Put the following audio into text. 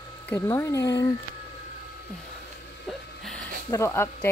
Good morning. Little update.